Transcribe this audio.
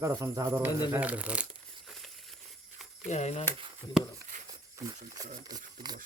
কারণ যা দরকার খাইয়া দরকার। কি হয় না কি করো?